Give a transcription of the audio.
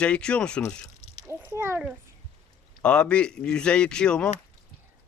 Yıkıyor musunuz? Yıkıyoruz. Abi yüze yıkıyor mu?